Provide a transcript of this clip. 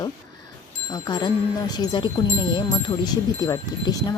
कारण शेजारी कुणी नाही आहे, मग थोडीशी भीती वाटते. कृष्णा.